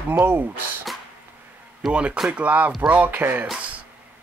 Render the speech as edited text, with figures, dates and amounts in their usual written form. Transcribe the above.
Modes. You want to click live broadcast.